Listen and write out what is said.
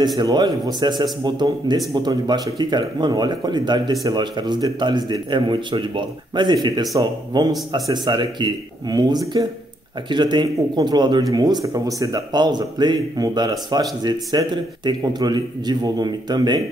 Desse relógio, você acessa o botão, nesse botão de baixo aqui, cara, mano, olha a qualidade desse relógio, cara, os detalhes dele, é muito show de bola. Mas enfim, pessoal, vamos acessar aqui música. Aqui já tem o controlador de música para você dar pausa, play, mudar as faixas e etc. Tem controle de volume também.